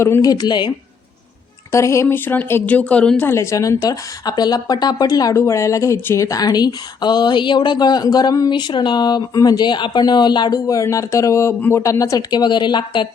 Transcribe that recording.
करून घेतलं आहे. तर हे मिश्रण एकजीव करून झाल्याच्यानंतर आपल्याला पटापट लाडू वळायला घ्यायचे आहेत आणि एवढं गरम मिश्रण म्हणजे आपण लाडू वळणार तर बोटांना चटके वगैरे लागतात.